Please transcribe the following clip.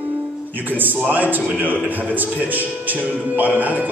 You can slide to a note and have its pitch tuned automatically.